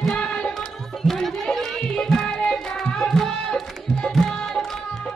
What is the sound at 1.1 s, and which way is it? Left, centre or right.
Chatter, centre.